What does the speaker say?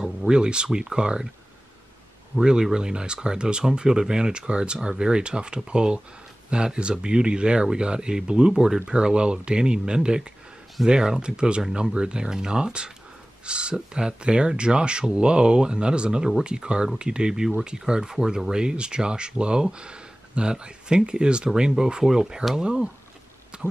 A really sweet card. Really, really nice card. Those home field advantage cards are very tough to pull. That is a beauty there. We got a blue bordered parallel of Danny Mendick there. I don't think those are numbered. They are not. Set that there. Josh Lowe, and that is another rookie card, rookie debut, rookie card for the Rays, Josh Lowe. That, I think, is the rainbow foil parallel. I